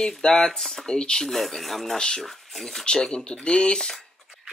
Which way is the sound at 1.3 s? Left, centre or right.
Centre.